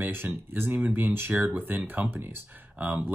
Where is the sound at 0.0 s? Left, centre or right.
Right.